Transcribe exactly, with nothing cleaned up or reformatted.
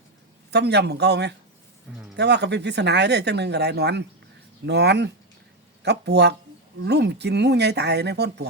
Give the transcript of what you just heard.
ซ้ำยำของเก่าไหม แต่ว่าก็เป็นปริศนาเด้จังหนึ่งก็ได้หนอน หนอน กับปวกลุ่มกินงูใหญ่ตายในพ้นปวก